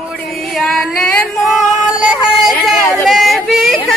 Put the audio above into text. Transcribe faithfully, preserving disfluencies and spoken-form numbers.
ने मोल है जलेबी।